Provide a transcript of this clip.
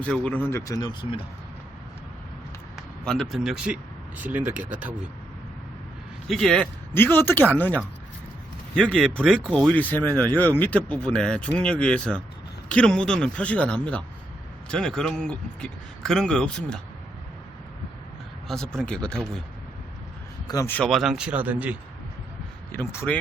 세우고 그런 흔적 전혀 없습니다. 반대편 역시 실린더 깨끗하고요. 이게 네가 어떻게 안 느냐? 여기에 브레이크 오일이 새면요, 여기 밑에 부분에 중력에 의해서 기름 묻는 표시가 납니다. 전혀 그런 거 없습니다. 반스프링 깨끗하고요. 그 다음 쇼바 장치라든지 이런 프레임.